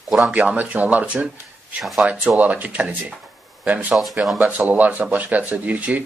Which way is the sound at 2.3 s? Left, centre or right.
Right.